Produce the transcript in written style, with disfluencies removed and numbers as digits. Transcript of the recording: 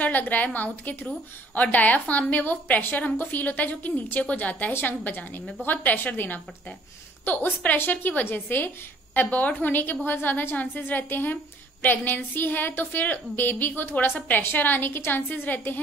लग रहा है माउथ के थ्रू, और डायाफ्राम में वो प्रेशर हमको फील होता है जो कि नीचे को जाता है, शंख बजाने में बहुत प्रेशर देना पड़ता है। तो उस प्रेशर की वजह से अबॉर्ट होने के बहुत ज्यादा चांसेस रहते हैं। प्रेगनेंसी है तो फिर बेबी को थोड़ा सा प्रेशर आने के चांसेस रहते हैं।